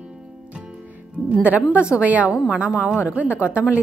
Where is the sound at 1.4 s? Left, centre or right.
Right.